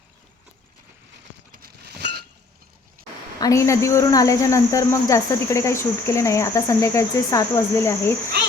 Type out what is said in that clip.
आणि नदीवरून आल्याच्या नंतर मग जास्त तिकडे काही शूट केले नाही. आता संध्याकाळचे 7 वाजलेले आहेत.